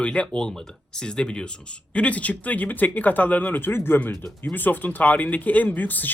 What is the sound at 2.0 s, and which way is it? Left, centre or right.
Speech, left.